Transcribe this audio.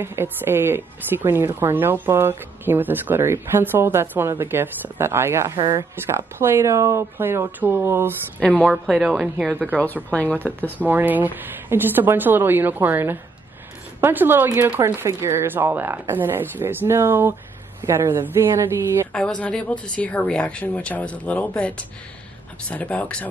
It's a sequin unicorn notebook. Came with this glittery pencil. That's one of the gifts that I got her. She's got Playdoh, Playdoh tools, and more Playdoh in here. The girls were playing with it this morning. And just a bunch of little unicorn figures, all that. And then, as you guys know, we got her the vanity. I was not able to see her reaction, which I was a little bit upset about because I